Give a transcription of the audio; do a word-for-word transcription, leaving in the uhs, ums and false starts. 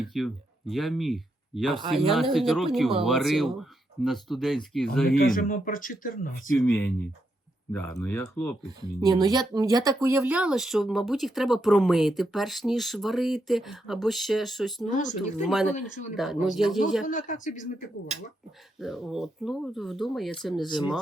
Я міг. Я в А, а я не, не сімнадцять років варив понімала цього. На студентський А ми загін кажемо про в чотирнадцять. Тюмені. Да, ну я хлопець мені. Ні, ну я, я так уявляла, що, мабуть, їх треба промити, перш ніж варити, або ще щось. Ну, то Ну, що, ніхто в мене ніколи нічого не показував. да, ну, я- я- я- Ну, от вона так собі зметикувала. От, ну, вдома я цим не займалася.